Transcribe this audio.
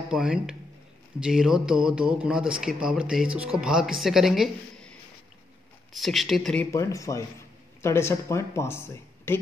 0.022 गुणा 10 की पावर 23, उसको भाग किससे करेंगे, 63.5, 63.5 से, ठीक।